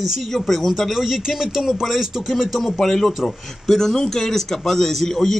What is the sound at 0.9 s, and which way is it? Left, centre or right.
Speech, centre.